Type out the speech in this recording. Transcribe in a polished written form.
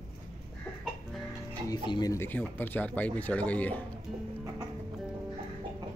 ये फीमेल देखें ऊपर चारपाई पे चढ़ गई है।